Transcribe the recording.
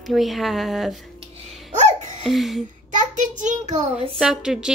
We have... Look! Dr. Jingles. Dr.